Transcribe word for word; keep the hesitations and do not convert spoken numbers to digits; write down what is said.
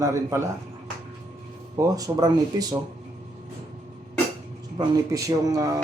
Na rin pala. Oh, sobrang nipis oh. Sobrang nipis yung uh,